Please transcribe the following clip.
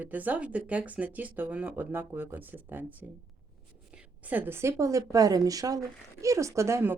Завжди кексне тісто, воно однакової консистенції. Все досипали, перемішали і розкладаємо.